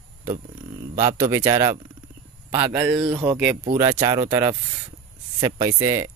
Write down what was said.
तो बाप तो बेचारा पागल हो के पूरा चारों तरफ से पैसे।